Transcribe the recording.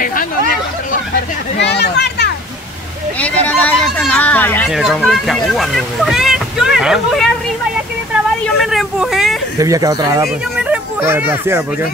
Mire cómo, qué agua, güey. Yo me reempujé arriba, ya quedé trabada y yo me reempujé. Te había quedado trabada, pues. Sí, yo me reempujé. Por el brasier, ¿por qué?